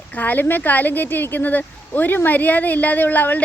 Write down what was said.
കാലുമേ കാലും കയറ്റിയിരിക്കുന്നത്? ഒരു മര്യാദ ഇല്ലാതെയുള്ള അവളുടെ.